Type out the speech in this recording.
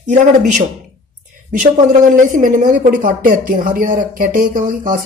ඊළඟට bishop. Bishop අඳුරගන්න ලේසි මෙන්න මේ වගේ පොඩි කට්ටයක් තියෙනවා. හරියට අර කැටයක වගේ කාසි.